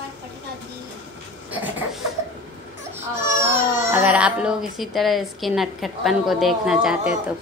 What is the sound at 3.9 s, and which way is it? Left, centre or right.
A woman's voice, centre.